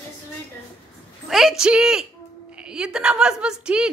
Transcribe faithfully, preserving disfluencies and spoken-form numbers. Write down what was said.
ए छी, इतना बस बस ठीक।